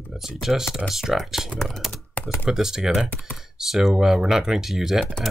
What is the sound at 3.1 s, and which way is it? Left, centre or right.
Speech, left.